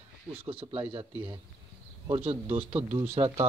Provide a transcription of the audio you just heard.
उसको सप्लाई जाती है। और जो दोस्तों दूसरा तार।